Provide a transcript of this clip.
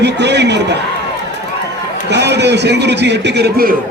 கோயில் மாடுப்பா. காவல் செங்குறிச்சி 8 கருப்பு.